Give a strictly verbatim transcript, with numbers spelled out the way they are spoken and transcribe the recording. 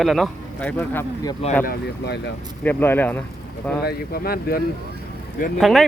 แล้วเนาะ ไปเบิ่งครับเรียบร้อยแล้วเรียบร้อยแล้ว เรียบร้อยแล้วนะ ก็เป็นอะไรอยู่ประมาณเดือนเดือนหนึ่ง ข้างใน